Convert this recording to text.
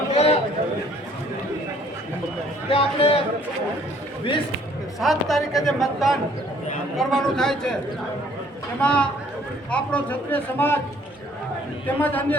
કે આપણે 7 તારીખે જે મતદાન કરવાનું થાય છે, એમાં આપણો ક્ષત્રિય સમાજ તેમજ અન્ય